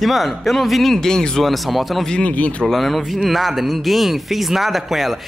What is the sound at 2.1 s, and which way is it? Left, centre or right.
Speech, left.